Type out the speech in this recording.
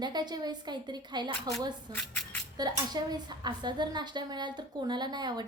संध्याकाळच्या वेळेस काहीतरी खायला हवं असतं, तर अशा वेळेस असा जर नाश्ता मिळाला तर कोणाला नाही आवडणार.